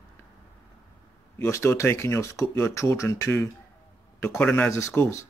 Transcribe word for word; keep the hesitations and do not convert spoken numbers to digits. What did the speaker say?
You're still taking your sco- your children to the colonizer schools.